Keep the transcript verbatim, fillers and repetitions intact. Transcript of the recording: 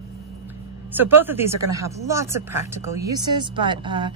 So both of these are gonna have lots of practical uses, but uh,